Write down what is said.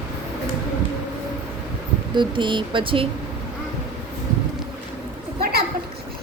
દૂધી, પછી? ફટાફટ.